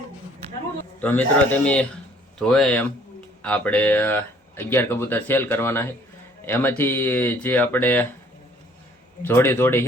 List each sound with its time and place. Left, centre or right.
1.0 s speech: centre
9.2 s speech: centre